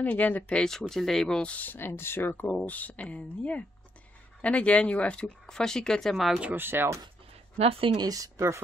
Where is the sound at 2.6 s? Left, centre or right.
Left; by 6.4 s centre.